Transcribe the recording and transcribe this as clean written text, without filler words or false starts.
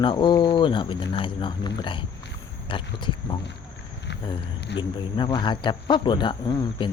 เนาะ โอ้ยเนาะ เป็นตาหน่ายเนาะ ยุงก็ได้ กัดบ่ถืกหม่อง บินไปบินมา มาหาจับปั๊บโลดเนาะ เป็น